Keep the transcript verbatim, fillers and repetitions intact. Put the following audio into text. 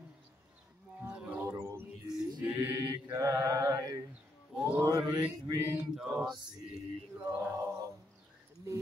Maroknyi székely, porlik, mint a szikla.